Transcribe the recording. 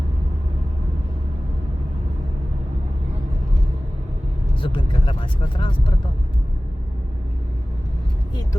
Зупинка громадського транспорту. І тут.